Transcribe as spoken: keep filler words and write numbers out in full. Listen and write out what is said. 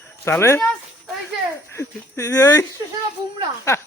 তাহলে এই যে এই। বিশ্বসেরা বুমরা।